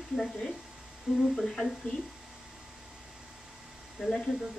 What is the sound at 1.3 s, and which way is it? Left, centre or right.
Speech, centre.